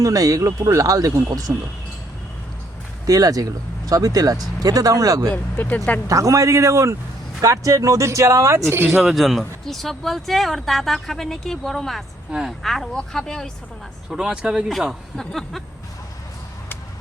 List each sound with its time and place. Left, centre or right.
0.0 s speech: right
3.1 s speech: right
5.3 s speech: left
6.1 s speech: right
9.0 s speech: centre
14.1 s speech: centre
14.7 s speech: centre